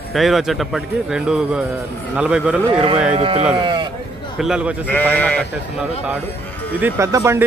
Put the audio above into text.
పేరు వచ్చేటప్పటికి 40 గొర్రెలు, 25 పిల్లలు. పిల్లలకు వచ్చేసి పైన కట్టేస్తున్నారు తాడు. ఇది పెద్ద బండి.